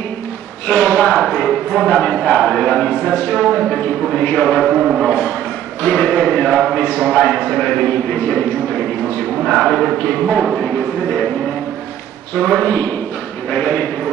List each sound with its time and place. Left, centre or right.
0.7 s speech: left
1.2 s speech: centre
3.4 s speech: centre
4.2 s speech: left
4.6 s speech: centre
5.8 s speech: left
10.4 s speech: centre
12.4 s speech: left